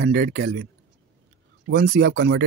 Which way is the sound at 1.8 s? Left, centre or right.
Right.